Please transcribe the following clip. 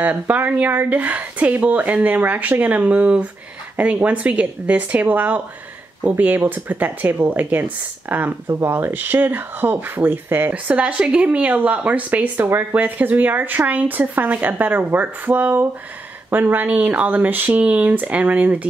Barnyard table, and then we're actually gonna move, I think once we get this table out, we'll be able to put that table against the wall. It should hopefully fit. So that should give me a lot more space to work with, because we are trying to find like a better workflow when running all the machines and running the